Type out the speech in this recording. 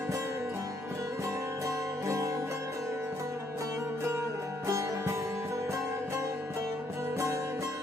(no speech)